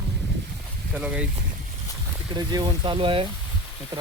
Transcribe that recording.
चलो गाईज, तिकडे जेवण चालू आहे. मित्र.